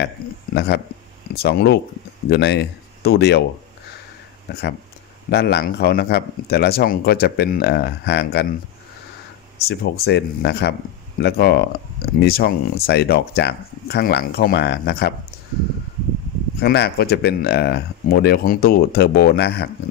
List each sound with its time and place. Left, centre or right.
0.2 s a sound: left
0.6 s speech: left
5.3 s speech: left
9.7 s speech: left
16.5 s speech: left